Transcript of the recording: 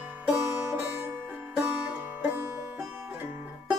(no speech)